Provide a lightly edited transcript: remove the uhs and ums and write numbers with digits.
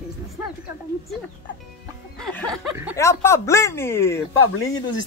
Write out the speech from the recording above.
É a Pabline! Pabline dos